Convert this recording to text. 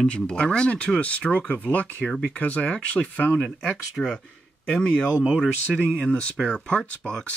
Engine blocks. I ran into a stroke of luck here because I actually found an extra MEL motor sitting in the spare parts box.